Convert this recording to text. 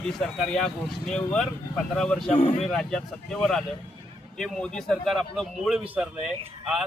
मोदी सरकार या घोषणेवर 15 वर्षापूर्वी राज्यात सत्तेवर आलं, ते मोदी सरकार आपलं मूळ विसरलंय. आज.